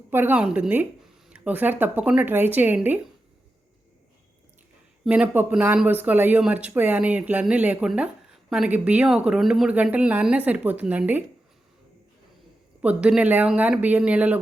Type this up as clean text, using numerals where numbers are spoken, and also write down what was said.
సూపర్గా ఉంటుంది. ఒకసారి తప్పకుండా ట్రై చేయండి. మినపప్పు నానబోసుకోవాలి, అయ్యో మర్చిపోయాను ఇట్లా అన్నీ లేకుండా మనకి బియ్యం ఒక 2-3 గంటలు నాన్నే సరిపోతుందండి. పొద్దున్నే లేవంగానే బియ్యం నీళ్ళలో.